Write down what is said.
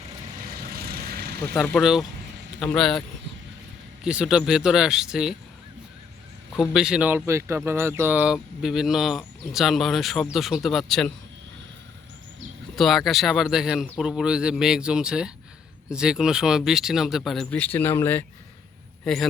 তো তারপরেও আমরা কিছুটা ভেতরে আসছি, খুব বেশি না, অল্প একটু। আপনারা হয়তো বিভিন্ন যানবাহনের শব্দ শুনতে পাচ্ছেন। তো আকাশে আবার দেখেন পুরোপুরি যে মেঘ জমছে, যে কোনো সময় বৃষ্টি নামতে পারে। বৃষ্টি নামলে এখানে।